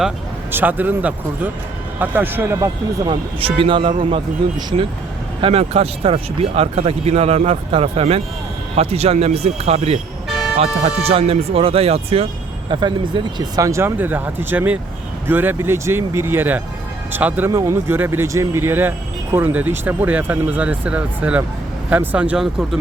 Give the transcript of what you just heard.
Çadırını da kurdu. Hatta şöyle baktığınız zaman şu binalar olmadığını düşünün. Hemen karşı taraf, şu bir arkadaki binaların arka tarafı hemen Hatice annemizin kabri. Hatice annemiz orada yatıyor. Efendimiz dedi ki sancağımı dedi Hatice'mi görebileceğim bir yere, çadırımı onu görebileceğim bir yere kurun dedi. İşte buraya Efendimiz Aleyhisselatü Vesselam hem sancağını kurdu.